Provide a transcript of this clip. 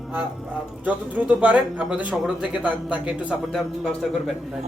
যত দ্রুত পারেন আপনাদের সংগঠন থেকে তাকে একটু সাপোর্ট দেওয়ার ব্যবস্থা করবেন।